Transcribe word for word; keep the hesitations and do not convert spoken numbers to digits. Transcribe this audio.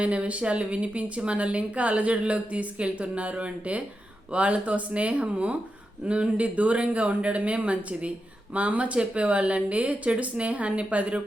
విషయాలు వినిపించి మనల్ని ఇంకా అలజడిలోకి తీసుకెళ్తున్నారు అంటే వాళ్ళతో స్నేహము నుండి దూరంగా ఉండడమే మంచిది. మా అమ్మ చెప్పేవాళ్ళండి, చెడు స్నేహాన్ని పది రూపాయలు.